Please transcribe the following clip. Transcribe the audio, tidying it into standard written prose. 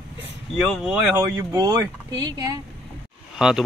Yo boy, how you boy? ठीक है। हाँ तो।